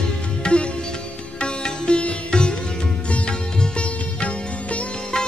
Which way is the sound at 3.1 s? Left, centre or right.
Left.